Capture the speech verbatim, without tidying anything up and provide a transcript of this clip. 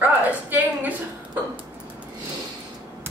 Oh, it stings.